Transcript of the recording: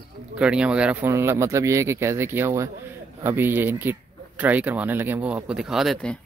कड़ियाँ वगैरह फ़ोन मतलब ये है कि कैसे किया हुआ है। अभी ये इनकी ट्राई करवाने लगे हैं, वो आपको दिखा देते हैं।